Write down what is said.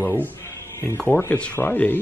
Hello. In Cork, it's Friday.